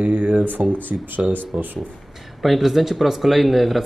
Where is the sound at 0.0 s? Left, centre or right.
Right.